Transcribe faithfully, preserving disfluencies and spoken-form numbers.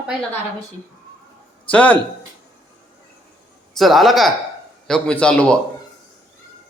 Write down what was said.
पहिला दारापाशी. चल चल, आला का? हे बघ, मी चाललो बा.